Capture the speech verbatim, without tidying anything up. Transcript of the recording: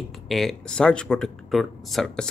A surge protector.